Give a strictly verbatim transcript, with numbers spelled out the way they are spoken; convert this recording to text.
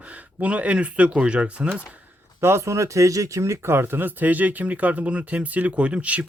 Bunu en üste koyacaksınız. Daha sonra T C kimlik kartınız. T C kimlik kartını, bunun temsili koydum. Çift.